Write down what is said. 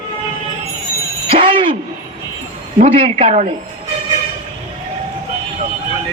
জালিম মোদির কারণে।